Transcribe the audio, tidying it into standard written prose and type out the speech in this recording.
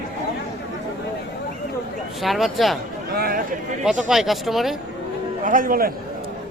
ষাঁড় বাচ্চা কত কয় কাস্টমারে? 28 বলে।